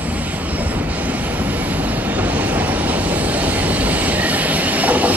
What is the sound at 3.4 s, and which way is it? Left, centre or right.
Train, right.